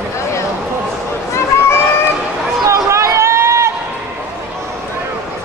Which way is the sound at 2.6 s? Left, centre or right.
Right.